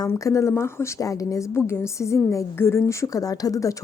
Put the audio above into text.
Kanalıma hoş geldiniz. Bugün sizinle görünüşü kadar tadı da çok